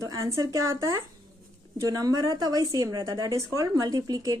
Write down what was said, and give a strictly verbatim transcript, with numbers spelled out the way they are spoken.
तो आंसर क्या आता है, जो नंबर रहता है वही सेम रहता है। That is called multiplicative.